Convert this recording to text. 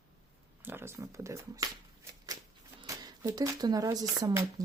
Зараз ми подивимось. Для тих, хто наразі самотній.